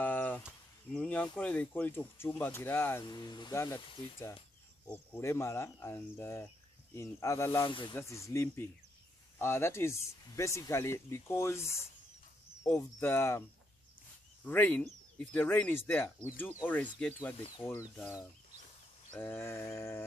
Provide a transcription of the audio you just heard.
In Runyankore they call it okucumbagira, and in Luganda tukwita okulemala, and in other language that is limping. That is basically because of the rain. If the rain is there, we do always get what they call the